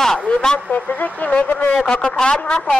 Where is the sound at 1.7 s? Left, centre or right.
Centre.